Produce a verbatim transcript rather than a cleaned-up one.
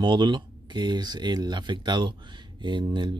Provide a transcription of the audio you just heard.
Módulo, que es el afectado en el.